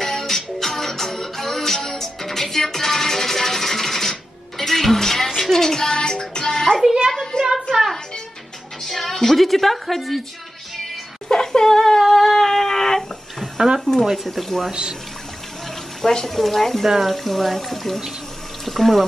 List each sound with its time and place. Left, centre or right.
0.0 s music: centre
7.3 s a sound: left
8.8 s a woman's voice: centre
11.2 s a sound: centre
13.7 s speech: centre
14.0 s speech: centre
14.7 s speech: right
16.0 s speech: centre